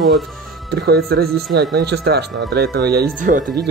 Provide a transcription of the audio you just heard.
Вот, приходится разъяснять, но ничего страшного, для этого я и сделал это видео.